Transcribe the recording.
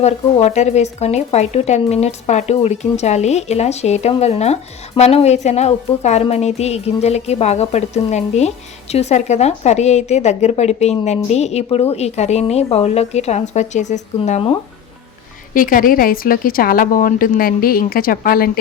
వరకు వాటర్ వేసుకొని 5 to 10 minutes పాటు ఉడికించాలి. ఇలా చేయటం వలన మనం వేసిన ఉప్పు కారం అనేది ఈ గింజలకి బాగా పడుతుందండి. చూసారు కదా, కర్రీ అయితే దగ్గర పడిపోయిందండి. ఇప్పుడు ఈ కర్రీని బౌల్లోకి ట్రాన్స్ఫర్ చేసేసుకుందాము. ఈ కర్రీ రైస్లోకి చాలా బాగుంటుందండి. ఇంకా చెప్పాలంటే.